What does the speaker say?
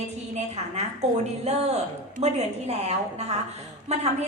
ทีในฐานะ Gold Dealer เมื่อเดือนที่แล้วนะคะ มันทำให้